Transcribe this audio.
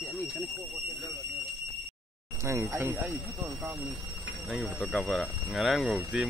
ꯅꯪ ꯈꯪ ꯑꯩ ꯐꯣꯇꯣ ꯀꯥꯞꯄꯅꯤ꯫ ꯅꯪꯒꯤ ꯐꯣꯇꯣ ꯀꯥꯞꯄꯔꯥ? ꯉꯔꯥꯡꯐꯥꯎꯗꯤ꯫